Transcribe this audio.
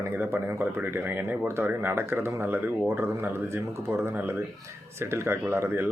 பண்ணுங்க, இதை பண்ணுங்க குழப்பி விட்டுட்டு இருக்காங்க. என்னை பொறுத்த வரைக்கும் நடக்கிறதும் நல்லது, ஓடுறதும் நல்லது, ஜிம்முக்கு போகிறதும் நல்லது, செட்டில் காக் விளாட்றது.